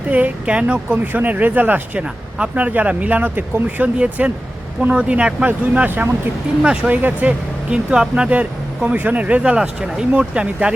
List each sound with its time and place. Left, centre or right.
0.1 s speech: right
1.0 s speech: right